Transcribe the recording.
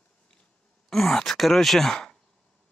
От, короче.